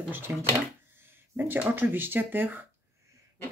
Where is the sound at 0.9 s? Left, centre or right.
Right.